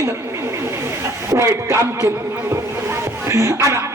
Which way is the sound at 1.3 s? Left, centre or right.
Right.